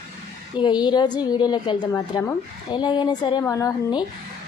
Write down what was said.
ఇక ఈరోజు వీడియోలోకి వెళ్తే మాత్రము ఎలాగైనా సరే మనోహర్ని